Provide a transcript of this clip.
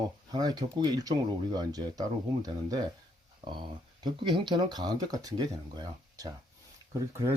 하나의 격국의 일종으로 우리가 이제 따로 보면 되는데, 격국의 형태는 강한격 같은 게 되는 거예요. 자, 그래.